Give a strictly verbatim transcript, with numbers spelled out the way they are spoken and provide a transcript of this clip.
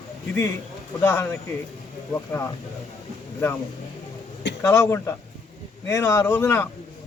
ఇది ఉదాహరణకి ఒక గ్రామం కలవగుంట. నేను ఆ రోజున.